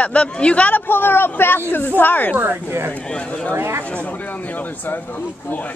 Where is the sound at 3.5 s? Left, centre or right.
Right.